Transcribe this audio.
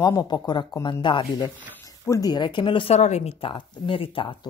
Uomo poco raccomandabile. Vuol dire che me lo sarò meritato.